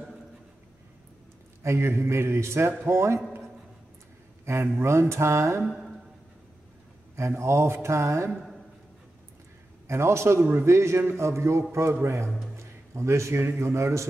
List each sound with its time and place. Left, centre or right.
1.6 s mantra: right
4.5 s mantra: right
7.2 s mantra: right
9.8 s mantra: right
12.5 s a sound: right
13.6 s mantra: right